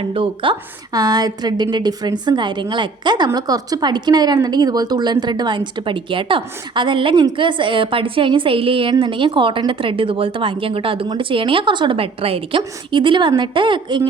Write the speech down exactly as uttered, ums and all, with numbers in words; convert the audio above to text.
കണ്ടു നോക്കുക ത്രെഡിന്റെ ഡിഫറൻസും കാര്യങ്ങളൊക്കെ. നമ്മൾ കുറച്ച് പഠിക്കണവരാണെന്നുണ്ടെങ്കിൽ ഇതുപോലത്തെ ഉള്ളൻ ത്രെഡ് വാങ്ങിച്ചിട്ട് പഠിക്കുക കേട്ടോ. അതല്ല, നിങ്ങൾക്ക് പഠിച്ചു കഴിഞ്ഞ് സെയിൽ ചെയ്യണമെന്നുണ്ടെങ്കിൽ കോട്ടന്റെ ത്രെഡ് ഇതുപോലത്തെ വാങ്ങിക്കാൻ കിട്ടും. അതും കൊണ്ട് ചെയ്യണമെങ്കിൽ കുറച്ചുകൂടെ ബെറ്റർ ആയിരിക്കും. ഇതിൽ വന്നിട്ട്.